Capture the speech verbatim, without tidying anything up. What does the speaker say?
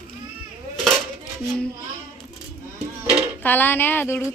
ఉమ్. కలానే అది ఉడుకు.